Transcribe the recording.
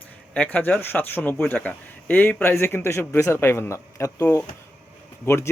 1790 টাকা। এই প্রাইসে কিন্তু এসব ড্রেস আর পাইবেন না, এত গর্জিয়াস।